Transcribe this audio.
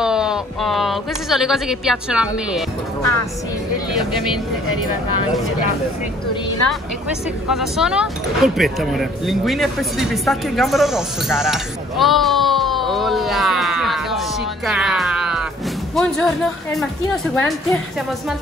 Oh, queste sono le cose che piacciono a me. Ah sì, e lì ovviamente è arrivata anche la fritturina. E queste cosa sono? Polpetta, amore. Linguine e pesto di pistacchio e gambero rosso, cara. Oh! Hola, chica. Buongiorno, è il mattino seguente. Siamo smaltati.